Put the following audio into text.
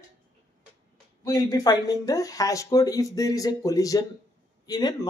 We will be finding the hash code if there is a collision in a